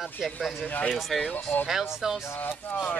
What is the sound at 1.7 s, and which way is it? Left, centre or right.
Speech, centre.